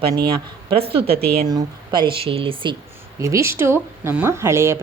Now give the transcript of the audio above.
ಪರಿಕಲ್ಪನೆಯ ಪ್ರಸ್ತುತತೆಯನ್ನು ಪರಿಶೀಲಿಸಿ. ಇವಿಷ್ಟು ನಮ್ಮ ಹಳೆಯ.